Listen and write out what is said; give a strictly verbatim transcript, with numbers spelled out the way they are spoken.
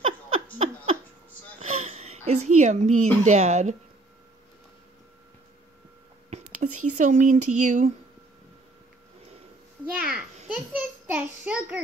Is he a mean dad? Is he so mean to you? Yeah, this is the sugar.